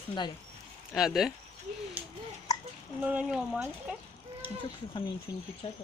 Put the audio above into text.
Дарья. А, да? Но на него маленькая. Ну что, Ксюха мне ничего не печатает?